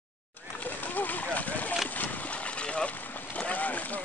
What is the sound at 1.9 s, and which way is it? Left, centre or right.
Boat, left.